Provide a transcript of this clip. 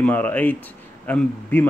رأيت أم بما.